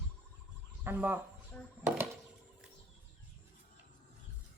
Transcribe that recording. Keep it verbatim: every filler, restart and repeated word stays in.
Unbox.